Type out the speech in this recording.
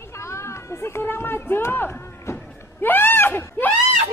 Masih kurang maju.